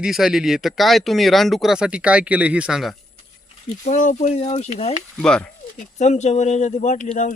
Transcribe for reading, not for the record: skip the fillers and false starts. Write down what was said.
दिसायलेली आहे, तर काय तुम्ही रानडुकरासाठी काय केलं हे सांगा. ही पळवापळी औषध आहे. बर. एक चमच्याभर याच्यात बाटलीत औषध.